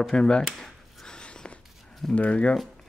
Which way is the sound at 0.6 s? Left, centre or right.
Centre.